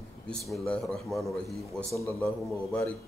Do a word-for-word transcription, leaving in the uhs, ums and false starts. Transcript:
Bismillahir rahmanir rahim. Wa sallallahu wa barik.